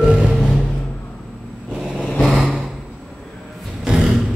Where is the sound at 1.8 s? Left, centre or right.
Centre.